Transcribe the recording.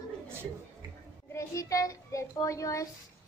Grasita del pollo es.